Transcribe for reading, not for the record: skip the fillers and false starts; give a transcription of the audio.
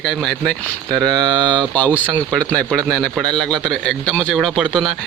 काही माहीत नाही. तर पाऊस सांग पडत नाही, पडत नाही, नाही पडायला लागला तर एकदमच एवढा पडतो ना.